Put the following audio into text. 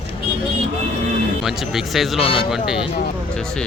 మంచి బిగ్ సైజులో ఉన్నటువంటి వచ్చేసి.